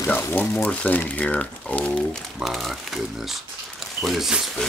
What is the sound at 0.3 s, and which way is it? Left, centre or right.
Speech, left.